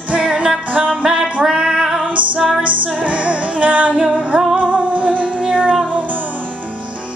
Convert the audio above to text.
Now come back round. Sorry, sir, now you're on your own.